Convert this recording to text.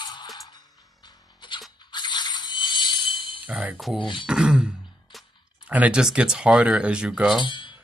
All right, cool. And it just gets harder as you go.